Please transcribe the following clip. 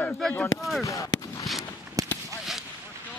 Effective fire.